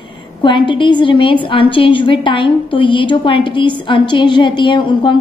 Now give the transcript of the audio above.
Quantities remains unchanged with time, तो ये जो क्वांटिटीज अनचेंज रहती हैं उनको हम